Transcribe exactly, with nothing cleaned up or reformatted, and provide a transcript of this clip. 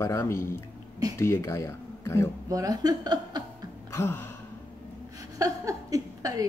바람이 뒤에 가야 가요. 뭐라? 파. 이빨이.